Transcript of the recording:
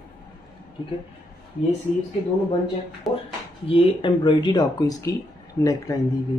ठीक है। ये स्लीव्स के दोनों बंच हैं और ये एम्ब्रॉयडर्ड आपको इसकी नेक लाइन दी गई।